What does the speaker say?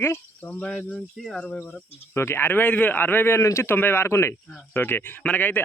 95 నుంచి 60 వరకు. ఓకే, 60,000 నుంచి 90 వరకు ఉన్నాయి. ఓకే, మనకైతే.